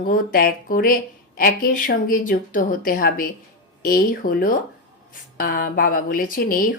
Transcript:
ত্যাগ করে একের সঙ্গে যুক্ত হতে হবে। এই হলো, বাবা বলেছেন, এই।